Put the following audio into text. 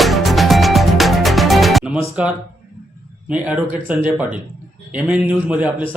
नमस्कार, मी advocate Sanjay Patil, MN न्यूजमध्ये आपले.